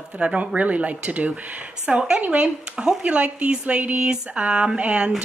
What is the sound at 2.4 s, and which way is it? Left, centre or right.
A woman's voice, centre.